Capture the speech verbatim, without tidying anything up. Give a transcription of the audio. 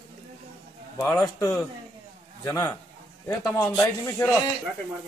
ಬಹಳಷ್ಟು ಜನ. ಏ ತಮ್ಮ, ಒಂದ್ ಐದು ನಿಮಿಷ ಇರೋ.